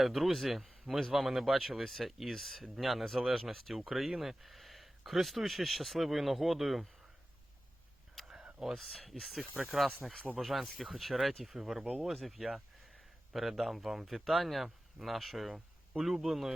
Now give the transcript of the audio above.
Друзі, ми з вами не бачилися із Дня Незалежності України. Користуючись щасливою нагодою, ось із цих прекрасних слобожанських очеретів і верболозів я передам вам вітання нашою улюбленою.